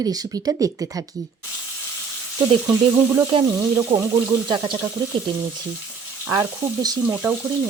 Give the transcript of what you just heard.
রেসিপিটা দেখতে থাকি। তো দেখুন, বেগুনগুলোকে আমি এরকম গোল গোল চাকা চাকা করে কেটে নিয়েছি, আর খুব বেশি মোটাও করিনি।